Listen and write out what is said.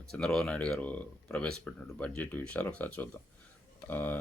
చంద్రబాబు నాయుడు గారు ప్రవేశపెట్టిన బడ్జెట్ విషయాలు ఒకసారి చూద్దాం.